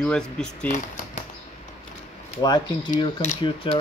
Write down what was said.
USB stick, plug into your computer.